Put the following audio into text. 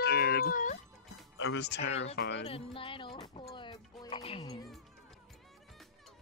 Scared. I was terrified. Alright, let's go to 904, boys.